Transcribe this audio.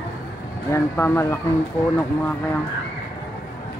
Yan pa, malaking puno mga kayang.